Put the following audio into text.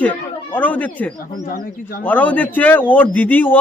ওরাও দেখছে, ওরাও দেখছে। ওর দিদি।